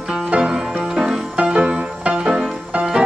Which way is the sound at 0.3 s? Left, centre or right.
Centre.